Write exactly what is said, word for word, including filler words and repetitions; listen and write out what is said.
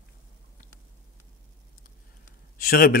الشغل.